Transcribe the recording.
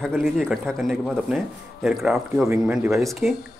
कर लीजिए। इकट्ठा करने के बाद अपने एयरक्राफ्ट की और विंगमैन डिवाइस की।